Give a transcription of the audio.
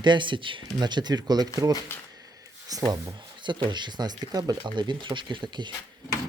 10 на четвірку електрод. Слабо. Це теж 16 кабель, але він трошки такий.